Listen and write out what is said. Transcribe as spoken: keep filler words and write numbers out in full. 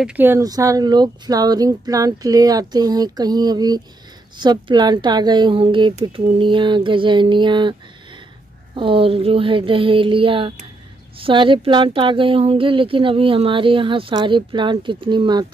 के अनुसार लोग फ्लावरिंग प्लांट ले आते हैं। कहीं अभी सब प्लांट आ गए होंगे, पिटूनिया, गजैनिया और जो है डहेलिया, सारे प्लांट आ गए होंगे। लेकिन अभी हमारे यहाँ सारे प्लांट इतनी मात्रा।